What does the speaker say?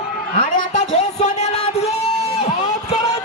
आणि आता घे सोन्याला आत घे. हात करा.